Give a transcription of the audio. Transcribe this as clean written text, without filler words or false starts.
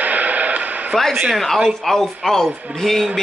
Flight saying off, off, off, but he ain't been.